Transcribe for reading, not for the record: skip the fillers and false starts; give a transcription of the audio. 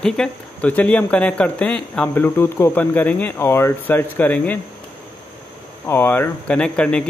ठीक है, तो चलिए हम कनेक्ट करते हैं। हम ब्लूटूथ को ओपन करेंगे और सर्च करेंगे और कनेक्ट करने की।